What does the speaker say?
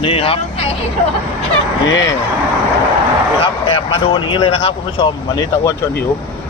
นี่ครับ ลงไก่ให้ดู นี่ ดูครับแอบมาดูอย่างนี้เลยนะครับคุณผู้ชมวันนี้ตาอ้วนชวนหิว